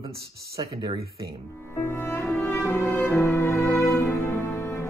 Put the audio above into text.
Secondary theme.